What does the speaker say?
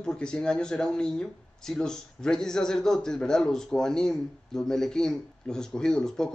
Porque 100 años era un niño. Si los reyes y sacerdotes, ¿verdad? Los Kohanim, los Melekim, los escogidos, los pocos,